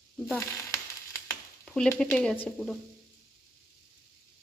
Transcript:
বাহ, ফুলে ফেটে গেছে পুরো।